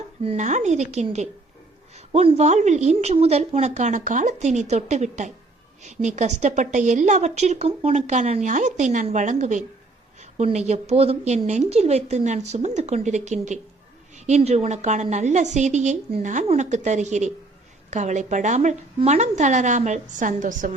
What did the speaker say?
நான் இருக்கின்றேன். உன் வாழ்வில் இன்று முதல் உனக்கான காலத்தை நீ தொட்டுவிட்டாய். நீ கஷ்டப்பட்ட எல்லாவற்றிற்கும் உனக்கான நியாயத்தை நான் வழங்குவேன். உன்னை எப்போதும் என் நெஞ்சில் வைத்து நான் சுமந்து கொண்டிருக்கின்றேன். இன்று உனக்கான நல்ல செய்தியை நான் உனக்கு தருகிறேன். கவலைப்படாமல், மனம் தளராமல் சந்தோஷம்.